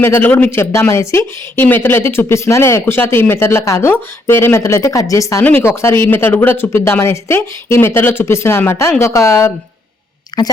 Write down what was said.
మెథడ్లో కూడా మీకు చెప్దామనేసి ఈ మెథడ్లో అయితే చూపిస్తున్నాను. నేను ఎక్కువ శాతం ఈ మెథడ్లో కాదు, వేరే మెథడ్లో అయితే కట్ చేస్తాను. మీకు ఒకసారి ఈ మెథడ్ కూడా చూపిద్దామనేసి అయితే ఈ మెథడ్లో చూపిస్తున్నాను అనమాట. ఇంకొక.